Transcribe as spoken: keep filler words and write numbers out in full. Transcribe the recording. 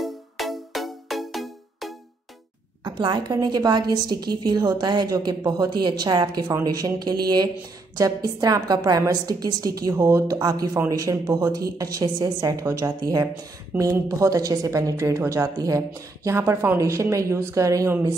Apply करने के बाद ये स्टिकी फील होता है, जो कि बहुत ही अच्छा है आपके फाउंडेशन के लिए। जब इस तरह आपका primer sticky sticky हो तो आपकी फाउंडेशन बहुत ही अच्छे से सेट हो जाती है, मीन बहुत अच्छे से पेनिट्रेट हो जाती है। यहाँ पर फाउंडेशन मैं यूज़ कर रही हूँ।